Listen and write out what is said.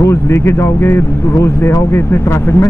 रोज़ लेके जाओगे, रोज़ ले आओगे इतने ट्रैफिक में।